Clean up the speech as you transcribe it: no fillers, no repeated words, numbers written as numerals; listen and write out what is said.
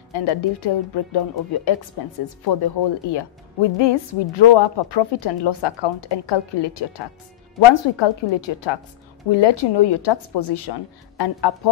and a detailed breakdown of your expenses for the whole year. With this, we draw up a profit and loss account and calculate your tax. Once we calculate your tax, we let you know your tax position and